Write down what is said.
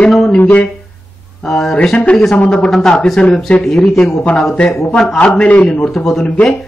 ಏನು ನಿಮಗೆ ರೇಷನ್ ಕಾರ್ಡ್ಗೆ ಸಂಬಂಧಪಟ್ಟಂತ ಅಫಿಷಿಯಲ್ ವೆಬ್ಸೈಟ್ ಈ ರೀತಿಯಾಗಿ ಓಪನ್ ಆಗುತ್ತೆ. ಓಪನ್ ಆದ್ಮೇಲೆ ಇಲ್ಲಿ ನೋಡ್ತಿರ್ಬೋದು ನಿಮಗೆ.